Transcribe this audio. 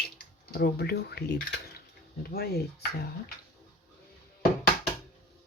Роблю хліб. Два яйця.